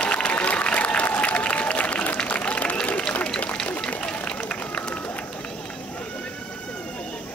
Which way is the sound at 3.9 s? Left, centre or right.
Left.